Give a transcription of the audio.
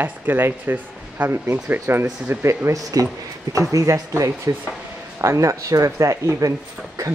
Escalators haven't been switched on. This is a bit risky because these escalators, I'm not sure if they're even